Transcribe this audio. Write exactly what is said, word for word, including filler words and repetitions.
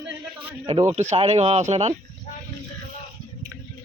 একটু একটু সাইড হয়ে হওয়া আসলে টান।